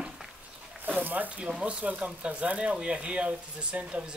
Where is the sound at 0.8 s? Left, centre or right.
Right.